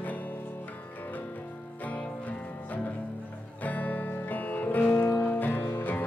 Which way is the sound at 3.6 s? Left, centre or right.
Left.